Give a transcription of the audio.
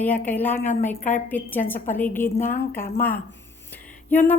Kaya kailangan may carpet dyan sa paligid ng kama. Yun.